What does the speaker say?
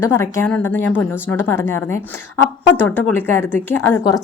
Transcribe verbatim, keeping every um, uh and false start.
പറിക്കാനുണ്ടെന്ന് ഞാൻ പൊന്നൂസിനോട് പറഞ്ഞായിരുന്നേ. അപ്പം തൊട്ട് പുള്ളിക്കാരത്തേക്ക് അത് കുറച്ച്.